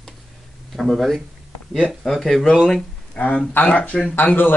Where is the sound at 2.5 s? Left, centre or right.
Centre.